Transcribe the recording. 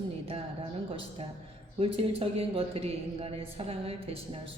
없습니다. 라는 것이다. 물질적인 것들이 인간의 사랑을 대신할 수